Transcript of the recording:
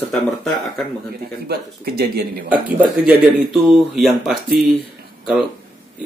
Serta-merta akan menghentikan akibat kejadian ini, Bang. Akibat kejadian itu yang pasti kalau